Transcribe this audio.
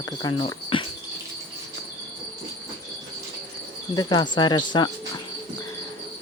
കണ്ണൂർ. ഇത് കാസാരസ.